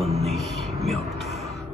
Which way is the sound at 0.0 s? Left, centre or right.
Centre.